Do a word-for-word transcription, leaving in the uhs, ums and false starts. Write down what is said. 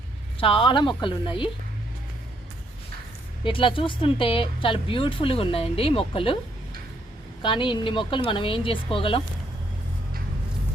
చాలా మొక్కలు ఉన్నాయి. ఇట్లా చూస్తుంటే చాలా బ్యూటిఫుల్గా ఉన్నాయండి మొక్కలు. కానీ ఇన్ని మొక్కలు మనం ఏం చేసుకోగలం?